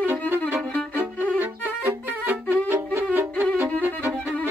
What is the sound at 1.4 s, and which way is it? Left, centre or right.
Music, right.